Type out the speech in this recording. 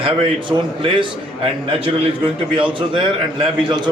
Have its own place, and natural is going to be also there, and lab is also.